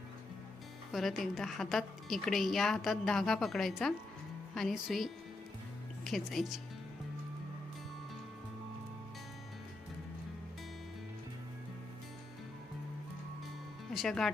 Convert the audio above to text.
परत एकदा हातात इकडे या हातात धागा पकडायचा आणि सुई खेचायची. अशा गाठ.